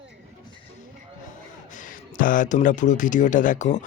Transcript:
তা তোমরা পুরো ভিডিওটা দেখো।